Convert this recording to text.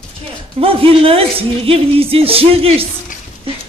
Monkey loves you, giving you some sugars.